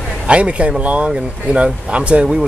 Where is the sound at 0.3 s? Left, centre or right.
Right.